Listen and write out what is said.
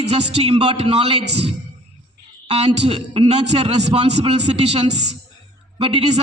Just to impart knowledge and nurture responsible citizens, but it is.